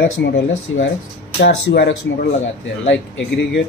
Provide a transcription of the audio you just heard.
X model है, CYRX 4 CYRX model लगाते हैं, लाइक एग्रीगेट।